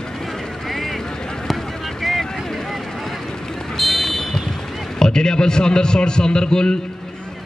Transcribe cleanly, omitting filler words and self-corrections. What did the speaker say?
और चलिए यहाँ पर शानदार शॉट, शानदार गोल।